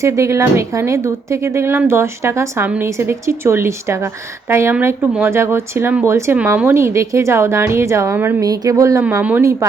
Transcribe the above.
দেখলাম এখানে দূর থেকে দেখলাম 10 টাকা, সামনে এসে দেখছি 40 টাকা। তাই আমরা একটু মজা করছিলাম, বলছে মামনি দেখে যাও, দাঁড়িয়ে যাও। আমার মেয়েকে বললাম মামনি।